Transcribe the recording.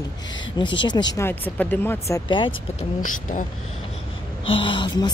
Но сейчас начинается подниматься опять, потому что в Москве.